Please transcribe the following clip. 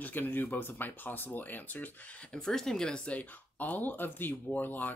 Just going to do both of my possible answers. And first I'm going to say all of the Warlock